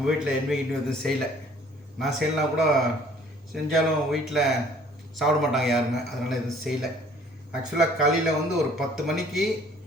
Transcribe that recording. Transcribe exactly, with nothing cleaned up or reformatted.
வீட்டில் என்ன இன்னும் எதுவும் செய்யலை. நான் செய்யலைனா கூட செஞ்சாலும் வீட்டில் சாப்பிட மாட்டாங்க யாருமே. அதனால் எதுவும் செய்யலை. ஆக்சுவலாக காலையில் வந்து ஒரு பத்து மணிக்கு.